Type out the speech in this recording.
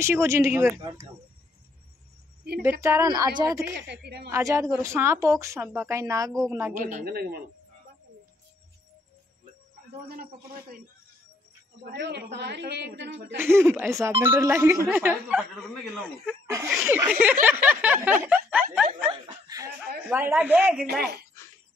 को जिंदगी भर। बेचारा आजाद आजाद करो। सांप ओक सांप कहीं नाग ओक नागिनी। दो जना पकड़ो तो भाई साहब में डर लगे। भाईड़ा देख ले।